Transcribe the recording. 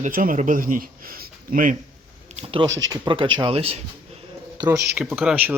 До цього ми робили в ній. Ми трошечки прокачались, трошечки покращили.